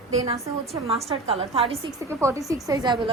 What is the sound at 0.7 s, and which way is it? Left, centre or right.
A woman's voice, right.